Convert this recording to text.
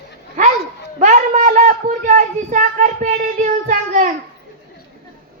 हल. बर, मला पुढच्या वर्षी साखर पेढे देऊन सांगन.